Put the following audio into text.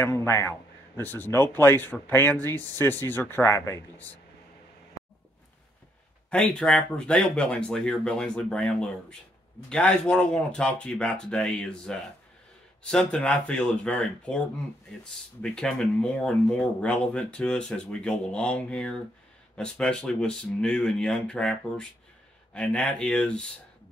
Now. This is no place for pansies, sissies, or crybabies. Hey trappers, Dale Billingsley here, Billingsley Brand Lures. Guys, what I want to talk to you about today is something I feel is very important. It's becoming more and more relevant to us as we go along here, especially with some new and young trappers, and that is